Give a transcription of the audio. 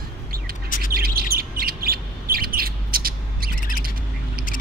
(no speech)